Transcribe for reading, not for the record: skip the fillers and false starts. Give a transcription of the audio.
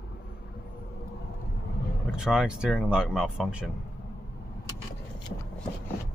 Electronic steering lock malfunction.